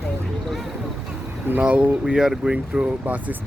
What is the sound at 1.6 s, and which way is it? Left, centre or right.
Speech, right.